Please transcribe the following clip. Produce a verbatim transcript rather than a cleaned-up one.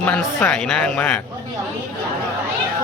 มันใส่นางมาก